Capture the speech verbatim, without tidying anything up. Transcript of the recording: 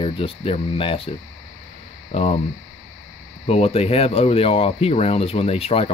They're just, they're massive. Um, but what they have over the R I P round is when they strike a